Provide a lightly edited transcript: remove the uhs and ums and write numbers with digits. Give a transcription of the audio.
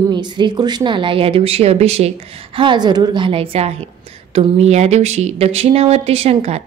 तुम्ही श्रीकृष्णाला या दिवशी अभिषेक हा जरूर घालायचा आहे. तुम्ही या दिवशी दक्षिणावर्ती शंखात.